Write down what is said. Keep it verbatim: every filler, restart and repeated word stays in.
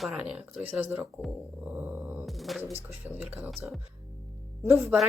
Baranie, który jest raz do roku, bardzo blisko świąt Wielkanocy. No w Baranie.